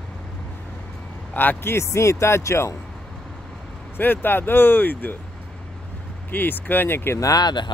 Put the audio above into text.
Aqui sim, tá, Tião? Você tá doido? Que Scania que nada, rapaz.